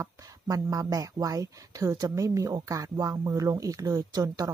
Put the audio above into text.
มันมาแบกไว้ เธอจะไม่มีโอกาสวางมือลงอีกเลยจนตลอด